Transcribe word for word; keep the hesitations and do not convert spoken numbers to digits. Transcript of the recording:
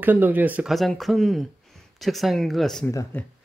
목현동 중에서 가장 큰 책상인 것 같습니다. 네.